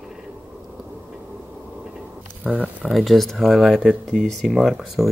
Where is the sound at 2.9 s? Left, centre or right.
Centre.